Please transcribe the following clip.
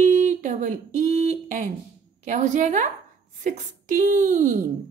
TEEN क्या हो जाएगा? 16।